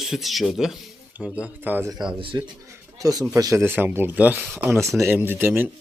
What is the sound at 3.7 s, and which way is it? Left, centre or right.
Speech, right.